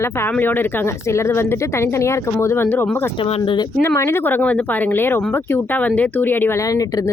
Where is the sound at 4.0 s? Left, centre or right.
Left.